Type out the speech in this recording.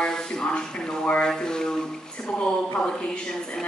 through Entrepreneur, through typical publications, and